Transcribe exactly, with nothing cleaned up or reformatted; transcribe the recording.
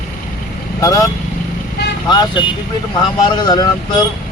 कारण हा शक्तिपीठ महामार्ग झाल्यानंतर.